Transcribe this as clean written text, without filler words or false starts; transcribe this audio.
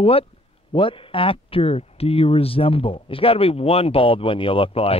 What actor do you resemble? There's got to be one Baldwin you look like.